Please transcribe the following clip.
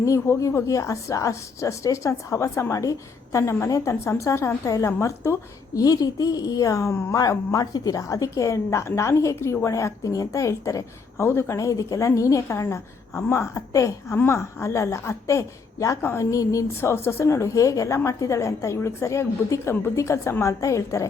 ನೀವು ಹೋಗಿ ಹೋಗಿ ಅಷ್ಟು ಶ್ರೇಷ್ಠ ಸಹವಾಸ ಮಾಡಿ ತನ್ನ ಮನೆ ತನ್ನ ಸಂಸಾರ ಅಂತ ಎಲ್ಲ ಮರೆತು ಈ ರೀತಿ ಮಾಡ್ತಿದ್ದೀರಾ, ಅದಕ್ಕೆ ನಾನು ಹೇಗೆ ರೀ ಹೊಣೆ ಆಗ್ತೀನಿ ಅಂತ ಹೇಳ್ತಾರೆ. ಹೌದು ಕಣೆ, ಇದಕ್ಕೆಲ್ಲ ನೀನೇ ಕಾರಣ. ಅಮ್ಮ, ಅತ್ತೆ, ಅಮ್ಮ ಅಲ್ಲ ಅಲ್ಲ ಅತ್ತೆ, ಯಾಕೆ ನಿನ್ನ ಸೊಸೆ ನೋಡು ಹೇಗೆಲ್ಲ ಮಾಡ್ತಿದ್ದಾಳೆ ಅಂತ, ಇವಳಿಗೆ ಸರಿಯಾಗಿ ಬುದ್ಧಿ ಕಲ್ಸಮ್ಮ ಅಂತ ಹೇಳ್ತಾರೆ.